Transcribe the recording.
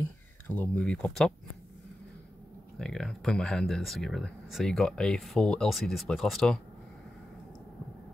A little movie popped up. There you go. Putting my hand there just to get rid of it. So you got a full LCD display cluster.